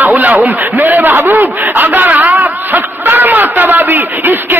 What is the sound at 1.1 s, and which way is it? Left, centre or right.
Speech, right.